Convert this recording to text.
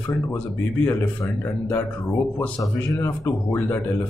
Was a baby elephant, and that rope was sufficient enough to hold that elephant.